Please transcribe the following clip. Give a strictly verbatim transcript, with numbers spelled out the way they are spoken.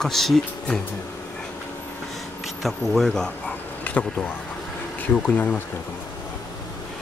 昔、えー、来た覚えが、来たことは記憶にありますけれども。